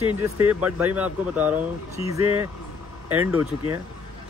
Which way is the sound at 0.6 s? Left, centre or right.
Centre.